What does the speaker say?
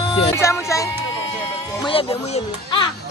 Monkyɛn, monkyɛn. Moyɛ bi, moyɛ bi.